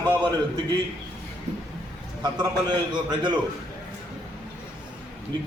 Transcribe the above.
బాబు అనే వ్యక్తికి సత్తెనపల్లి ప్రజలు.